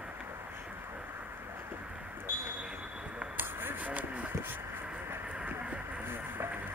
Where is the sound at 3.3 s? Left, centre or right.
Right.